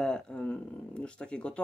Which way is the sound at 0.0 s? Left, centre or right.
Centre.